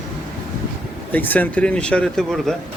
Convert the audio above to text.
Eksentriğin işareti burada.